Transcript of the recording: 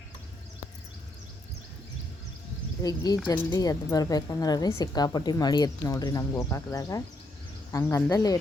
ಬೆಳಿಗ್ಗೆ ಜಲ್ದಿ ಎದ್ದು ಬರ್ಬೇಕಂದ್ರೆ ರೀ ಸಿಕ್ಕಾಪಟ್ಟೆ ಮಳೆ ಇತ್ತು ನೋಡ್ರಿ ನಮ್ಮ ಗೋಕಾಕ್ದಾಗ. ಹಂಗಂದ ಲೇಟ್.